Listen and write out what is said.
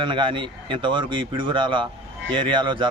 కానీ ఇంతవరకు ఈ పిడుగురాళ్ల ఏరియాలో.